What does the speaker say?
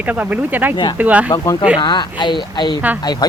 กระสอบไม่รู้จะได้กี่ตัว บางคนก็หาไอ ค่ะ ไอหอย